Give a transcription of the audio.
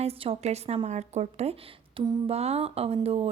ಚಾಕ್ಲೇಟ್ಸ್ನ ಮಾಡಿಕೊಟ್ರೆ ತುಂಬ ಒಂದು.